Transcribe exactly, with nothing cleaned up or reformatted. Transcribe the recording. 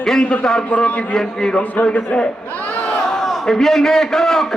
কিন্তু তারপরেও কি বিএনপি ধ্বংস হয়ে গেছে? এই বিএনপি কারা?